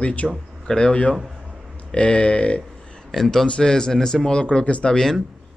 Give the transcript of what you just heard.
Dicho, creo yo. Entonces, en ese modo creo que está bien.